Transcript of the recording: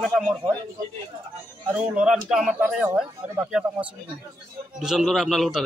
এটা মোৰ হয় আৰু ল'ৰা দুটা আমাৰ তাৰে হয় আৰু বাকী এটা মই চিনি পাওঁ। দুজন ল'ৰা আপোনালোকৰ তাৰে?